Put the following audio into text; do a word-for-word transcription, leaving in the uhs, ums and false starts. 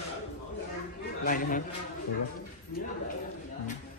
Like nữa hả? Ừ.